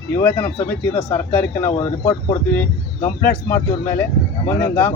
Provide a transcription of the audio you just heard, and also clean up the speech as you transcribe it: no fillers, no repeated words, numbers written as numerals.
ಇವತ್ತು ನಮ್ಮ ಸಮಿತಿಯಿಂದ ಸರ್ಕಾರಕ್ಕೆ ನಾವು ರಿಪೋರ್ಟ್ ಕೊಡ್ತೀವಿ, ಕಂಪ್ಲೇಂಟ್ಸ್ ಮಾಡ್ತೀವಿ ಇವ್ರ ಮೇಲೆ. ಮುಂದಿನ.